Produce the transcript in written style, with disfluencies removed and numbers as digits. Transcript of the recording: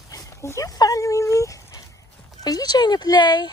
Are you following me? Are you trying to play?